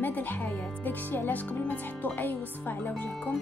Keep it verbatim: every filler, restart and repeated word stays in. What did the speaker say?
مدى الحياة. داكشي علاش قبل ما تحطوا اي وصفه على وجهكم.